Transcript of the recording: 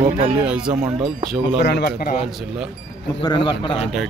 పల్లి, ఐజా మండల్, జోగులాంబ గద్వాల్ జిల్లా. కాంటాక్ట్.